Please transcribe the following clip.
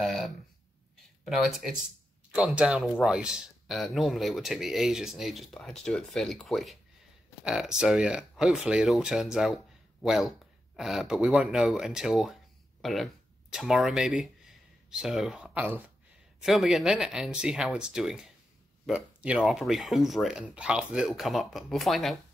But no, it's gone down all right. Normally it would take me ages and ages, but I had to do it fairly quick. So yeah, hopefully it all turns out well. But we won't know until, I don't know, tomorrow maybe. So I'll film again then and see how it's doing. But, you know, I'll probably hoover it and half of it will come up, but we'll find out.